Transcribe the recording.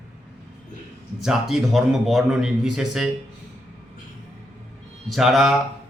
জাতি, ধর্ম, বর্ণ নির্বিশেষে যারা।